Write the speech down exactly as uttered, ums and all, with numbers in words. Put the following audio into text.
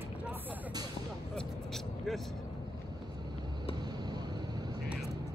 よし。